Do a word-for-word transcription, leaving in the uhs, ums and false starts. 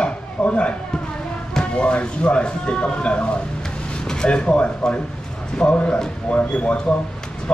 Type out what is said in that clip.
包出来，无来手啊来，实际根本来拢来，哎，包来包来，一包来，无人去无一包。